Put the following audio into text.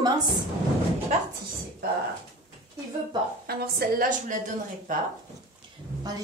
Mince, il est parti, c'est pas... Il veut pas. Alors celle-là, je vous la donnerai pas. Allez,